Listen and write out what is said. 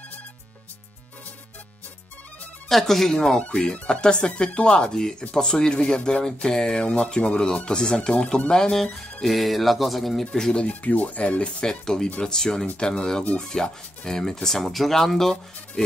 Eccoci di nuovo qui, a test effettuati, posso dirvi che è veramente un ottimo prodotto, si sente molto bene e la cosa che mi è piaciuta di più è l'effetto vibrazione interno della cuffia mentre stiamo giocando.